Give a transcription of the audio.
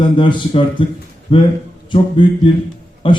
Ders çıkarttık ve çok büyük bir